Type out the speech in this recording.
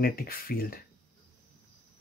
Magnetic field.